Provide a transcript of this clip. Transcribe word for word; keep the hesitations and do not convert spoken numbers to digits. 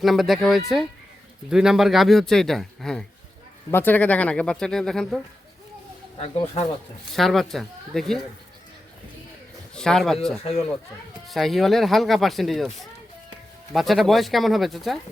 Number দেখা হয়েছে, দুই নাম্বার গাভী হচ্ছে এটা। হ্যাঁ, বাচ্চাটাকে দেখান আগে, বাচ্চাটাকে দেখান তো। একদম ষাঁড় বাচ্চা। ষাঁড় বাচ্চা, দেখি ষাঁড় বাচ্চা। সাইওয়াল বাচ্চা। শাহিওয়ালের হালকা পার্সেন্টেজ আছে। বাচ্চাটা বয়স কেমন হবে চাচা?